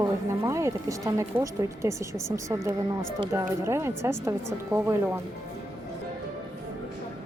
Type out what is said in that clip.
Немає. Такі штани коштують 1799 гривень, це 100% льон.